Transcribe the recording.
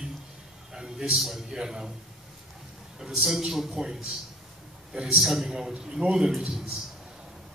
And this one here now. But the central point that is coming out in all the meetings.